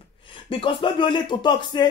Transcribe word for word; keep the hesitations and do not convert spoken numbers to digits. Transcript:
Because no be only to talk say.